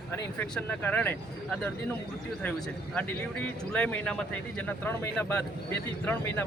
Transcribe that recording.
અને ઇન્ફેક્શનના કારણે આ દર્દીનું મૃત્યુ થયું છે. આ ડિલિવરી જુલાઈ મહિનામાં થઈ હતી, જેના 3 મહિના બાદ, 2થી 3 મહિના.